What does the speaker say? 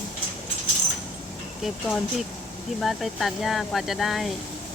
เก็บก่อนพี่บัสไปตัดหญ้ากว่าจะได้